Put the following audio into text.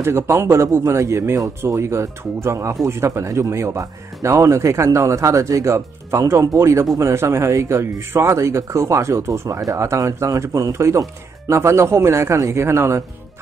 这个 bumper 的部分呢，也没有做一个涂装啊，或许它本来就没有吧。然后呢，可以看到呢，它的这个防撞玻璃的部分呢，上面还有一个雨刷的一个刻画是有做出来的啊，当然是不能推动。那翻到后面来看呢，你可以看到呢。